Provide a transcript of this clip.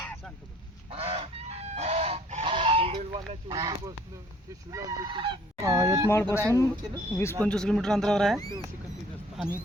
यवतमाळपासून 20-25 kilometre अंतरावर आहे आणि.